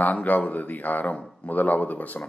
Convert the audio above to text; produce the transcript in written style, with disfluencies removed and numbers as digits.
4வது அதிகாரம் 1வது வசனம்.